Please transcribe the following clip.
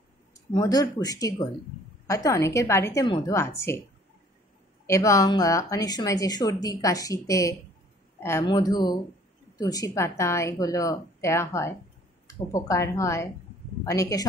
মধুর পুষ্টিগুণ, হয়তো অনেকের বাড়িতে মধু আছে এবং অনেক সময় যে সর্দি কাশিতে মধু, তুলসী পাতা এগুলো দেওয়া হয়, উপকার হয়। অনেকে।